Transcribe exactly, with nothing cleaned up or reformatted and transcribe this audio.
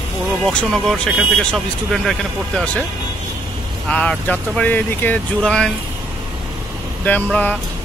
পূর্ব বক্সনগর, সেখান থেকে সব স্টুডেন্টরা এখানে পড়তে আসে। আর যাত্রাবাড়ি এদিকে জুরাইন, ডেমরা।